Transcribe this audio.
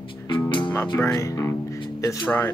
My brain is fried.